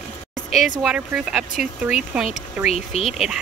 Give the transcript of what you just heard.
This is waterproof up to 3.3 feet. It